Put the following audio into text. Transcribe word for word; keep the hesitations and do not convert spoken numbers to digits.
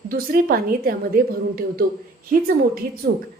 दुसरे पाणी त्यामध्ये भरून ठेवतो. हीच मोठी चूक.